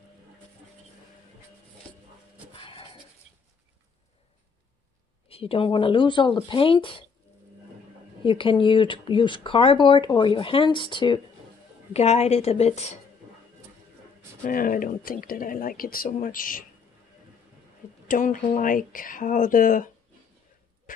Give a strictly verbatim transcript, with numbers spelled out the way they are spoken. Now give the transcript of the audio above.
If you don't want to lose all the paint, you can use, use cardboard or your hands to guide it a bit. I don't think that I like it so much. I don't like how the